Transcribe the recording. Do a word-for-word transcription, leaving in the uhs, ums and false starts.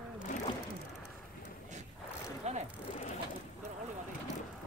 괜찮아.